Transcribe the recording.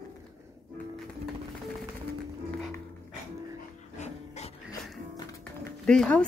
레이, how.